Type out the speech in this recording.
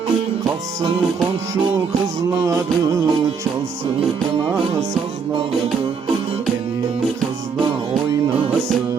Kalksın komşu kızları, çalsın kına sazları. Gelin kız da oynasın.